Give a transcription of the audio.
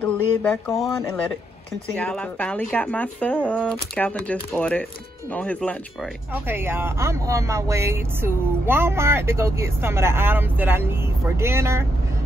The lid back on and let it continue. Y'all, I finally got my sub. Calvin just bought it on his lunch break. Okay, y'all, I'm on my way to Walmart to go get some of the items that I need for dinner.